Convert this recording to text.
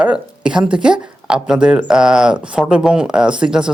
এখান থেকে আপনাদের ফটো এবং সিগনেচার।